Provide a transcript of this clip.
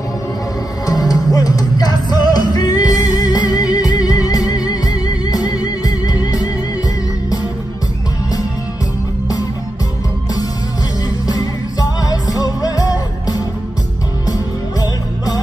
With gasoline. These eyes so red, red.